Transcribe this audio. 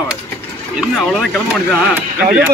என்ன அவ்வளோதான், கிளம்ப வேண்டியதான்.